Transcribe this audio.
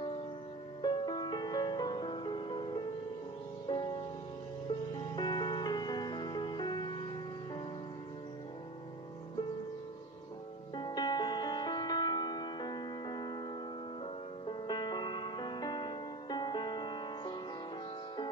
(no speech)